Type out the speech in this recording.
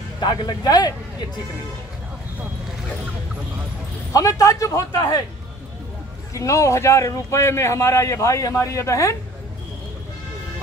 दाग लग जाए, ये ठीक नहीं है। हमें ताज्जुब होता है कि 9,000 रुपए में हमारा ये भाई, हमारी ये बहन।